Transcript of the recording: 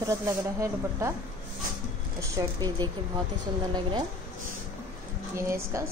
खूबसूरत लग रहा है दुपट्टा। शर्ट पीस देखिए बहुत ही सुंदर लग रहा है। ये है इसका।